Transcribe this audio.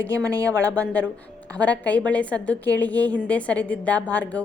ಅಡುಗೆಮನೆಯ ಒಳಬಂದರು. ಅವರ ಕೈಬಳೆ ಸದ್ದು ಕೇಳಿಯೇ ಹಿಂದೆ ಸರಿದಿದ್ದ ಭಾರ್ಗವ್.